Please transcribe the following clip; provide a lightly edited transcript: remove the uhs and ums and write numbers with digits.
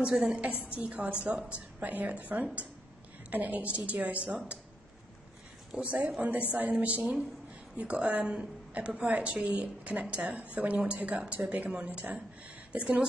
Comes with an SD card slot right here at the front and an HDDO slot. Also, on this side of the machine, you've got a proprietary connector for when you want to hook up to a bigger monitor. This can also